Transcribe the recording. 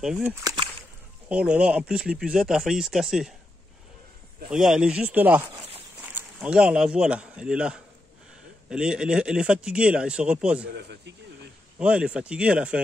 T'as vu? Oh là là, en plus l'épuisette a failli se casser. Regarde, elle est juste là. Regarde la voie là, elle est là. Elle est fatiguée là, elle se repose. Elle est fatiguée, oui. Ouais, elle est fatiguée, elle a fait